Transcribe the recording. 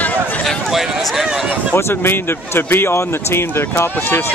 And playing in this game right now. What's it mean to be on the team to accomplish history?